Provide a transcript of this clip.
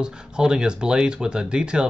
holding his blades with a detailed